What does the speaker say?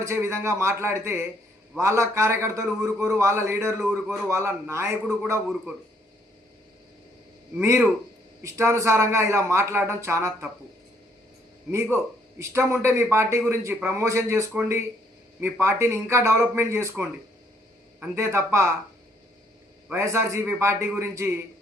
విధంగా మాట్లాడితే వాళ్ళ కార్యకర్తలు ఊరుకోరు, వాళ్ళ లీడర్లు ఊరుకోరు, వాళ్ళ నాయకుడు కూడా ఊరుకోరు. మీరు ఇష్టానుసారంగా ఇలా మాట్లాడడం చాలా తప్పు. మీకు ఇష్టం ఉంటే మీ పార్టీ గురించి ప్రమోషన్ చేసుకోండి, మీ పార్టీని ఇంకా డెవలప్మెంట్ చేసుకోండి, అంతే తప్ప వైఎస్ఆర్సీపీ పార్టీ గురించి.